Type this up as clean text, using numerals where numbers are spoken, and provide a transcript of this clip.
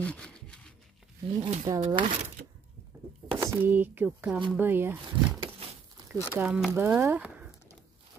Ini adalah si cucumber ya. Cucumber.